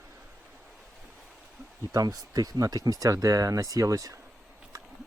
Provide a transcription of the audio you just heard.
І там на тих місцях, де насіялось.